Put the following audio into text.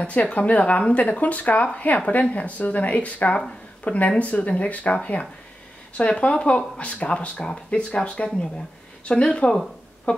Til at komme ned og ramme. Den er kun skarp her på den her side, den er ikke skarp på den anden side, den er ikke skarp her. Så jeg prøver på, og skarp og skarp, lidt skarp skal den jo være. Så ned på.